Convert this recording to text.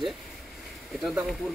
এটার দামও পড়বে।